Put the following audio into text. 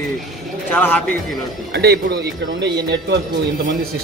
చాలా హ్యాపీగా ఫీల్ అవుతుంది. అంటే ఇప్పుడు ఇక్కడ ఉండే ఈ నెట్వర్క్ ఇంతమంది.